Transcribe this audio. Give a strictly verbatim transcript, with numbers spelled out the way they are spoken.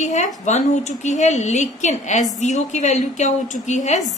है, वन हो चुकी है, लेकिन एस जीरो की वैल्यू क्या हो चुकी है?